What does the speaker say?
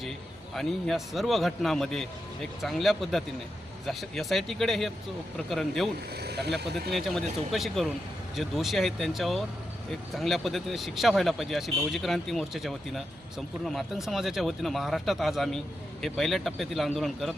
आणि या सर्व घटनामध्ये एक चांगल्या पद्धतीने SITकडे हे प्रकरण देऊन चांगल्या पद्धतीने याच्यामध्ये चौकशी करून जे दोषी आहेत त्यांच्यावर एक चांगल्या पद्धतीने शिक्षा व्हायला पाहिजे, अशी लहुजी क्रांती मोर्चाच्या वतीनं, संपूर्ण मातंग समाजाच्या वतीनं महाराष्ट्रात आज आम्ही हे पहिल्या टप्प्यातील आंदोलन करत.